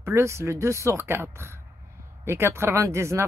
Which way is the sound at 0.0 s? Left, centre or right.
Right.